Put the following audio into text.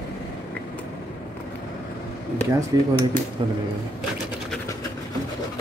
Gas leak हो जाएगी पता लगेगा।